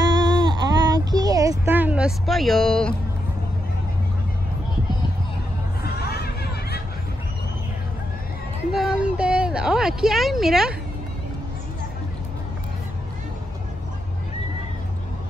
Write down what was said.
Aquí están los pollos. ¿Dónde? Oh, aquí hay, mira.